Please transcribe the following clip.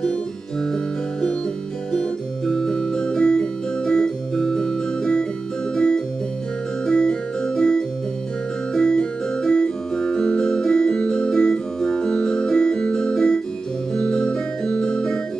(no speech)